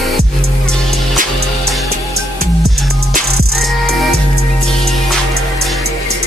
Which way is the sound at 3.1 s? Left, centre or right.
Right.